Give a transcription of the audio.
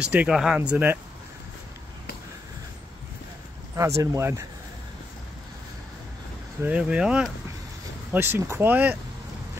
Just dig our hands in it, as in when. So here we are, nice and quiet.